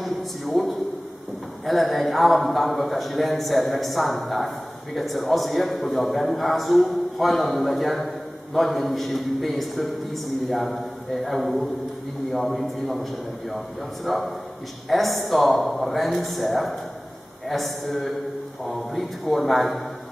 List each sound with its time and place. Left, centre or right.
0.0 s a sound: centre
1.7 s a man's voice: centre
14.0 s a man's voice: centre